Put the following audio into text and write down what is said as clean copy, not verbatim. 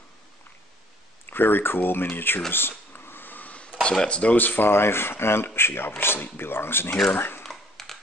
Very cool miniatures. So that's those five, and she obviously belongs in here.